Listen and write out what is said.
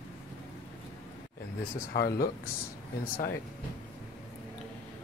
And this is how it looks inside.